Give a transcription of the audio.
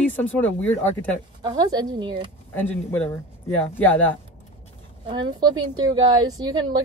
Some sort of weird architect. I was engineer. Engineer, whatever. Yeah, that. I'm flipping through, guys. You can look.